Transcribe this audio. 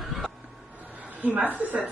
He must have said.